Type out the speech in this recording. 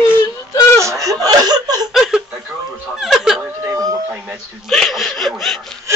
That girl you were talking to earlier today when you were playing med student, I'm screwing her.